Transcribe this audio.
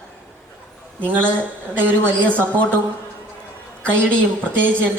നിങ്ങളുടെ ഒരു വലിയ സപ്പോർട്ടും കൈയടിയും പ്രത്യേകിച്ച് എന്റെ.